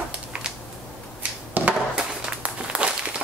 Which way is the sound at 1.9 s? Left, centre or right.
Centre.